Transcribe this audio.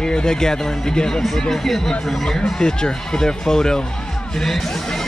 Here they're gathering together for their picture, for their photo.